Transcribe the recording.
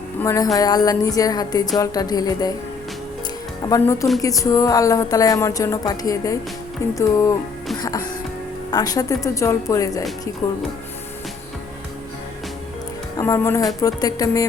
মনে হয় আল্লাহ নিজের হাতে জলটা ঢেলে দেয়। আবার নতুন কিছু আল্লাহ তাআলা আমার জন্য পাঠিয়ে দেয়, কিন্তু আশাতে তো জল পড়ে যায়, কি করব। আমার মনে হয় প্রত্যেকটা মেয়ে।